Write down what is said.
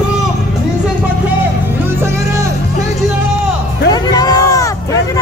민생파탄 윤석열은 퇴진하라! 퇴진하라! 퇴진하라!